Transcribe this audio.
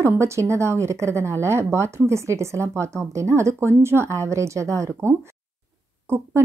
ரொம்ப சின்னதாகவும் இருக்கிறதுனால bathroom facilities எல்லாம் பார்த்தோம் அப்படின்னா அது கொஞ்சம் ஆவரேஜாக தான் இருக்கும். குக்.